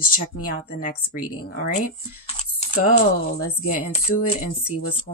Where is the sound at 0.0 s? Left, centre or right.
Left.